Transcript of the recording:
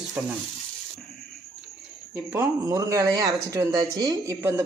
பண்ணணும். இப்போ முருங்கை இலையும் அரைச்சிட்டு வந்தாச்சு. இப்போ இந்த